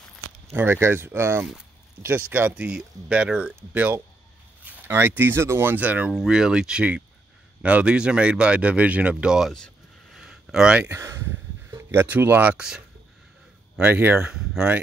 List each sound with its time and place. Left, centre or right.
0.5 s speech: right
6.1 s speech: centre
10.1 s a sound: centre
10.9 s speech: right
13.8 s speech: right
14.1 s speech: centre